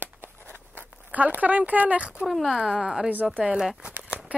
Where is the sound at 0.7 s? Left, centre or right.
Right.